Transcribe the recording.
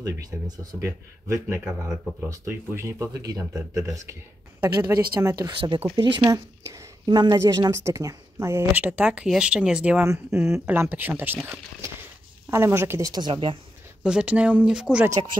Wybić, tak więc to sobie wytnę kawałek po prostu i później powyginam te deski. Także 20 metrów sobie kupiliśmy i mam nadzieję, że nam styknie. A ja jeszcze nie zdjęłam lampek świątecznych. Ale może kiedyś to zrobię. Bo zaczynają mnie wkurzać, jak